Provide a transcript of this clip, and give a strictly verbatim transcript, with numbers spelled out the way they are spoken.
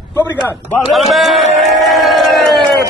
Muito obrigado. Valeu! Parabéns!